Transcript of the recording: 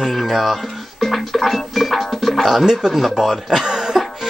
Nip it in the bud.